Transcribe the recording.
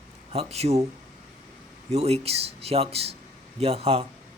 Hakshu, UX, Shaks, Jaha.